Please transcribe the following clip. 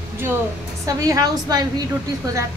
जो सभी house wife ही duty हो जाती।